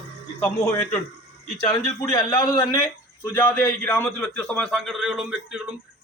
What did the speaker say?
ഈ സമൂഹം ഏറ്റെടുത്തു. ഈ ചലഞ്ചിൽ കൂടി അല്ലാതെ തന്നെ സുജാതയെ ഈ ഗ്രാമത്തിൽ വ്യത്യസ്തമായ സംഘടനകളും വ്യക്തികളും.